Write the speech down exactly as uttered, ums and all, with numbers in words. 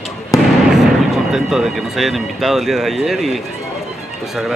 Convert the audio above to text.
Muy contento de que nos hayan invitado el día de ayer y pues agradezco.